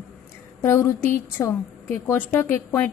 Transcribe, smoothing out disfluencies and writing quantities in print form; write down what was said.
પ્રવૃત્તિ 6 કે કોષ્ટક 1.